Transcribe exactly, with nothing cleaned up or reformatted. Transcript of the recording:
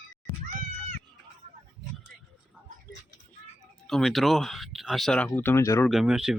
તો મિત્રો, આશા રાખું તમને જરૂર ગમ્યો હશે.